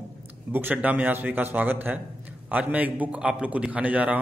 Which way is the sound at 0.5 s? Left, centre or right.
Right.